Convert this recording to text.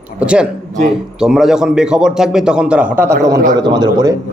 বুঝছেন? তোমরা যখন বেখবর থাকবে তখন তারা হঠাৎ আক্রমণ করবে তোমাদের উপরে।